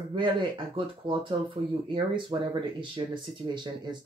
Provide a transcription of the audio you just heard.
Really a good quarter for you, Aries, whatever the issue and the situation is.